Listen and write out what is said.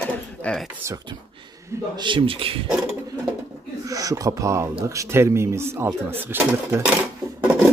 Evet, söktüm. Şimdiki şu kapağı aldık. Şu termiğimiz altına sıkıştırıktı.